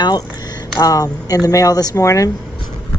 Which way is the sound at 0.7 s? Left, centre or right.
Left.